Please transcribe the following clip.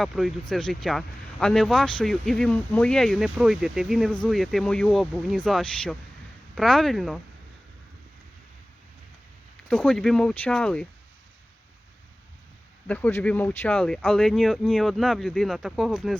Пройду це життя, а не вашою, і ви моєю не пройдете, ви не взуєте мою обув ні за що. Правильно? То хоч би мовчали. Да хоч би мовчали, але ні одна б людина такого б не